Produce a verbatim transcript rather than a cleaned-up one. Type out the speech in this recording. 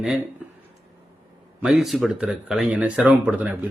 மகிழ்ச்சிப்படுத்துகிற கலைஞனை சிரமப்படுத்தின எப்படி?